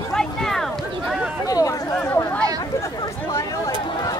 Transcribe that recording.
Right now. After the first mile.